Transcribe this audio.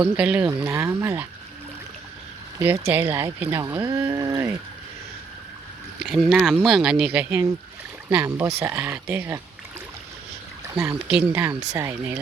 นก็เริ่มหนามาละ เหลือใจหลายพี่น้องเอ้ย อันน้ำเมืองอันนี้ก็แฮ่งน้ำบ่สะอาดเด้ค่ะ น้ำกินน้ำใช้นี่